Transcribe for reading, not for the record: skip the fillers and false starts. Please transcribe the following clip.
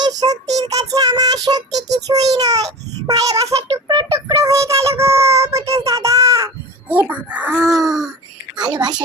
শক্তির কাছে আমার শক্তি কিছুই নয়। ভালোবাসা টুকরো টুকরো হয়ে গেল গো পুটুস দাদা। এ বাবা, ভালোবাসা।